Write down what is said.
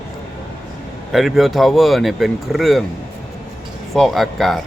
แอริเพียวทาวเวอร์เนี่ยเป็นเครื่อง ฟอกอากาศ